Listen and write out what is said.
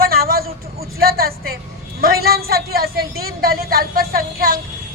पण आवाज उचलत असते. महिलांसाठी असेल, दीन दलित अल्पसंख्याक.